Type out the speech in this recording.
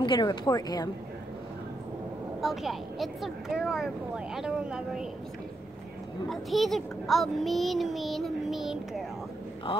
I'm going to report him. Okay, it's a girl or a boy. I don't remember. He's a mean, mean, mean girl.